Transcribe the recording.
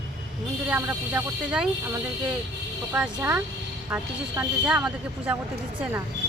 মন্দিরে আমরা পূজা করতে যাই, আমাদেরকে প্রকাশ ঝা আর পীযূষকান্তি ঝা আমাদেরকে পূজা করতে দিচ্ছে না।